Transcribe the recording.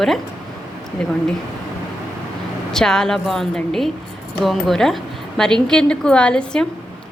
ఇదిగోండి, చాలా బాగుందండి గోంగూర. మరి ఇంకెందుకు ఆలస్యం?